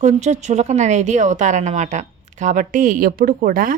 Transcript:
కొంచెం చులకన అనేది అవుతారన్నమాట. కాబట్టి ఎప్పుడు కూడా.